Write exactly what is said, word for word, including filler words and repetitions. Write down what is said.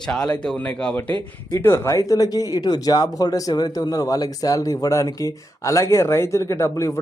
చాలా అయితే ఉన్నాయి కాబట్టి ఇటు రైతులకి, ఇటు జాబ్ హోల్డర్స్ ఎవరైతే ఉన్నారో వాళ్ళకి శాలరీ ఇవ్వడానికి, అలాగే రైతులకి డబ్బులు ఇవ్వడానికి.